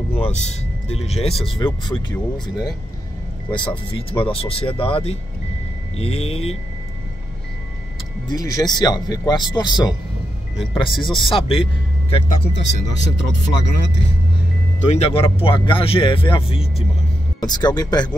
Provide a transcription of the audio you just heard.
Algumas diligências, ver o que foi que houve, né, com essa vítima da sociedade e diligenciar, ver qual é a situação. A gente precisa saber o que é que está acontecendo. A central do flagrante. Estou indo agora para o HGE ver a vítima. Antes que alguém pergunte.